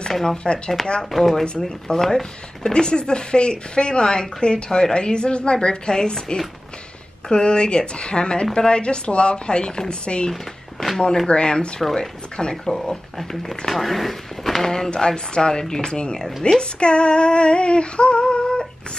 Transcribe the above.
Off at checkout, always linked below. But this is the Feline Clear Tote. I use it as my briefcase. It clearly gets hammered, but I just love how you can see monogram through it. It's kind of cool. I think it's fun. And I've started using this guy. It's